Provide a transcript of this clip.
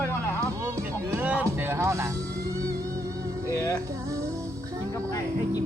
เจอเฮานะ เออ กินกับไอ้กิน